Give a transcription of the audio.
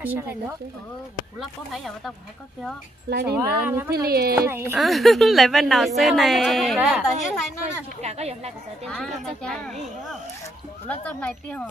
Lại đi mà mình thế li. Lại bên nào xưa này.